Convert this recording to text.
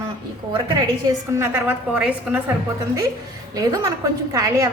ఈ కూరకి రెడీ చేసుకున్న తర్వాత కూర వేసుకున్నా సరిపోతుంది. లేదు మనకు కొంచెం ఖాళీ.